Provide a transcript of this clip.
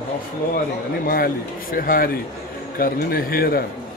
Ralph Lauren, Animale, Ferrari, Carolina Herrera.